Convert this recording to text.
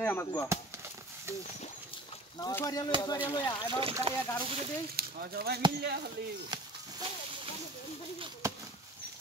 সবাই মিললে হলে।